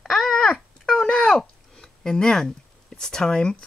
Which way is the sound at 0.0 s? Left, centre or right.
Centre.